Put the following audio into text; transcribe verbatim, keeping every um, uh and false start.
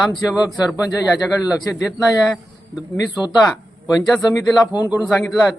ग्रामसेवक, सरपंच याच्याकडे लक्ष देत नाही आहे. मी स्वतः पंचायत समितीला फोन करून सांगितलं.